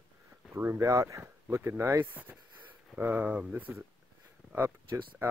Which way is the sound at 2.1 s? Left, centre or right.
Centre.